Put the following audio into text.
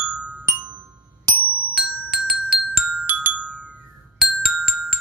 (no speech)